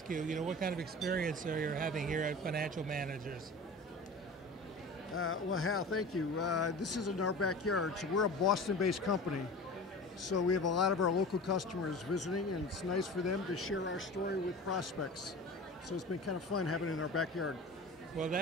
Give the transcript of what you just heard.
You know, what kind of experience are you having here at Financial Managers? Well, Hal, thank you. This is in our backyard, so we're a Boston-based company. So we have a lot of our local customers visiting, and it's nice for them to share our story with prospects. So it's been kind of fun having it in our backyard. Well,